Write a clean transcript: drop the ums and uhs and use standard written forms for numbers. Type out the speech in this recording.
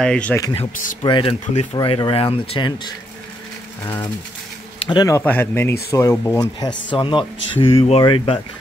They can help spread and proliferate around the tent. I don't know if I have many soil-borne pests, so I'm not too worried, but